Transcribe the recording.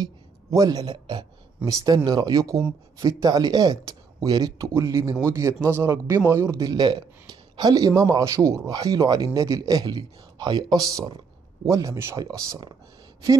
ولا لأ؟ مستني رأيكم في التعليقات، ويا ريت تقول لي من وجهة نظرك بما يرضي الله، هل إمام عاشور رحيله عن النادي الأهلي هيأثر ولا مش هيأثر؟ في.